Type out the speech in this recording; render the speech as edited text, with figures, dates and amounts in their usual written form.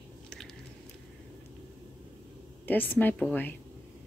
That's my boy.